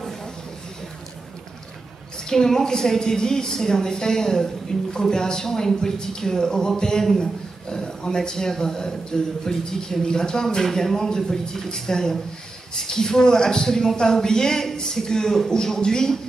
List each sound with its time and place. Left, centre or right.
2.2 s a man's voice: centre